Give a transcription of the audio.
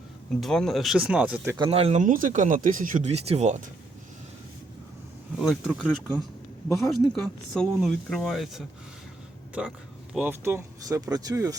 16 канальна музика на 1200 Вт. Електрокришка багажника з салону відкривається. Так, по авто все працює.